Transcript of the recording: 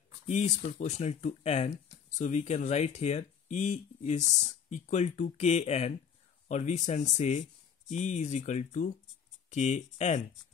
E is proportional to N, so we can write here E is equal to Kn, or we can say E is equal to Kn.